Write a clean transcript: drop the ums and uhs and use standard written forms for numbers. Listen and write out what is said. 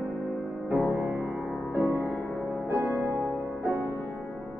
(no speech)